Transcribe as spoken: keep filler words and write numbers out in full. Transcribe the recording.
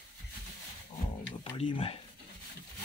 O, zapalimy.